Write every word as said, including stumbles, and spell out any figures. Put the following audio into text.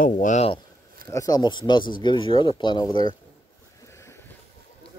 Oh, wow. That almost smells as good as your other plant over there.